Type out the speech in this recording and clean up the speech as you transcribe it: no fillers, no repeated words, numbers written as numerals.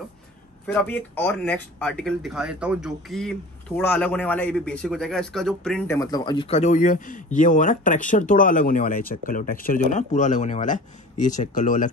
फिर अभी एक और नेक्स्ट आर्टिकल दिखा देता हूँ जो कि थोड़ा अलग होने वाला है, ये भी बेसिक हो जाएगा। इसका जो प्रिंट है, मतलब इसका जो ये हुआ ना टेक्सचर थोड़ा अलग होने वाला है, चेक कर लो, टेक्सचर जो ना पूरा अलग होने वाला है, ये चेक कर लो, अलग।